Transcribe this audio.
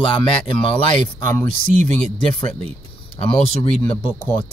I'm at in my life, I'm receiving it differently. I'm also reading a book called